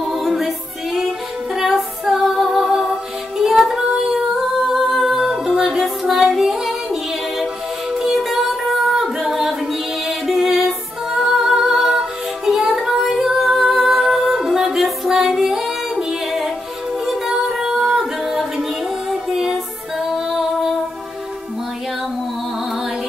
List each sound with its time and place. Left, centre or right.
0.0 s music: centre